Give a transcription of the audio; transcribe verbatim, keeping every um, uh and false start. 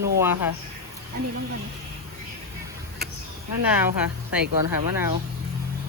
นัวค่ะ อันนี้ลงก่อน มะนาวค่ะ ใส่ก่อนค่ะมะนาว